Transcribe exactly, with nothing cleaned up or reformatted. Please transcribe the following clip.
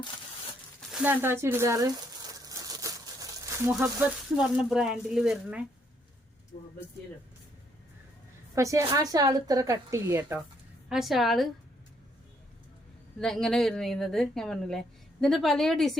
ഇതാണ് ആ ചുരിദാറ്, മുഹബത്ത് എന്ന് പറഞ്ഞ ബ്രാൻഡിൽ വരണേ. പക്ഷെ ആ ഷാള് ഇത്ര കട്ടിയില്ല കേട്ടോ. ആ ഷാള് ഇങ്ങനെ വരുന്നത് ഞാൻ പറഞ്ഞില്ലേ, ഇതിന്റെ പല ഡിസൈൻ.